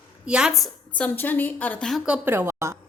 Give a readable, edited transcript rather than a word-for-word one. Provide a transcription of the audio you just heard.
याच चमच्याने अर्धा कप रवा.